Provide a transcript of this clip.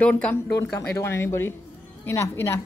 Don't come, don't come. I don't want anybody. Enough, enough.